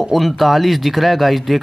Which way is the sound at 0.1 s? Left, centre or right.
Centre.